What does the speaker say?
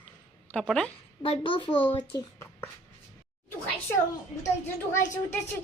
তারপরে? Bye bye for watching. উঠাইছে, উঠাইছে, উঠাইছে।